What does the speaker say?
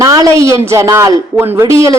நாளை என்ற நாள் உன் விடியலுக்கு.